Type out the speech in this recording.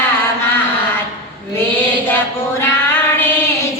વેદ પુરાણે.